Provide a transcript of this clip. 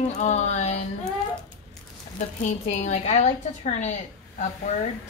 On the painting, like I like to turn it upward.